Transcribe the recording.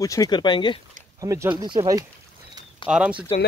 कुछ नहीं कर पाएंगे। हमें जल्दी से भाई आराम से चलना।